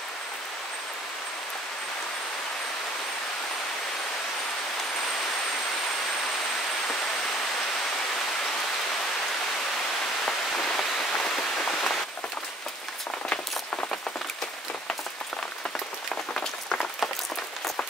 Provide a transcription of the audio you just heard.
(no speech)